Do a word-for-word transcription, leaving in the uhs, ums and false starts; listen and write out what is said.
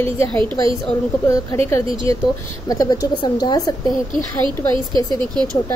लीजिए height wise और उनको खड़े कर दीजिए, तो मतलब बच्चों को समझा सकते हैं कि हाइट वाइज कैसे, देखिए छोटा।